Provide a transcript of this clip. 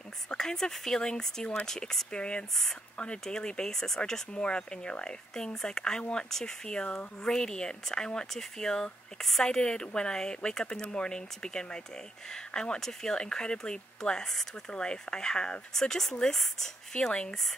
What kinds of feelings do you want to experience on a daily basis, or just more of in your life? Things like, I want to feel radiant. I want to feel excited when I wake up in the morning to begin my day. I want to feel incredibly blessed with the life I have. So just list feelings.